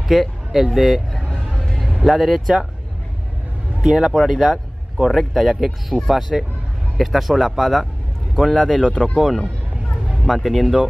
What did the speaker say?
Que el de la derecha tiene la polaridad correcta, ya que su fase está solapada con la del otro cono, manteniendo